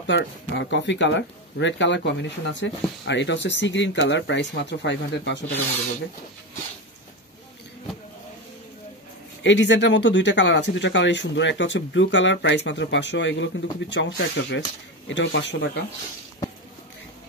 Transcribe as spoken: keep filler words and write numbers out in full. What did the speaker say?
আপনার coffee colour, red colour combination আছে। আর এটা হচ্ছে sea green colour, price মাত্র ফাইভ হান্ড্রেড, পাঁচশো টাকার মধ্যে পড়বে। এই ডিজাইনটার মধ্যে দুইটা কালার আছে, দুইটা কালারই সুন্দর। একটা হচ্ছে blue colour, price মাত্র পাঁচশো। এগুলো কিন্তু খুবই চমৎকার একটা ড্রেস, এটাও পাঁচশো টাকা।